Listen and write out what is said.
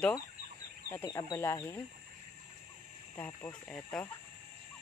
Nating abalahin. Tapos, eto.